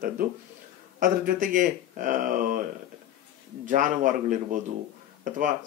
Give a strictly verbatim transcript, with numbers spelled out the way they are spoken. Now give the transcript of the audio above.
ಅದರ ಜೊತೆಗೆ ಜಾನುವಾರುಗಳಿರ್ಬೋದು ಅಥವಾ.